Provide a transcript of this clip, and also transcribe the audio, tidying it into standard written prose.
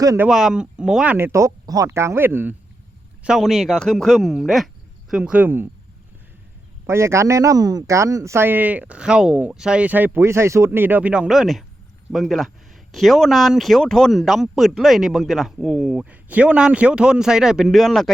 คืน แต่ว่าเมื่อวานนี่ตกฮอดกลางเว็น เช้านี้ก็ครึมๆ เด้ ครึมๆ พ่อใหญ่การแนะนำการใส่ข้าว ใส่ปุ๋ย ใส่สูตรนี่เด้อพี่น้องเด้อนี่ เบิ่งติล่ะ เขียวนานเขียวทน ดำปืดเลยนี่ เบิ่งติล่ะ โอ้ เขียวนานเขียวทน ใส่ได้เป็นเดือนแล้วก็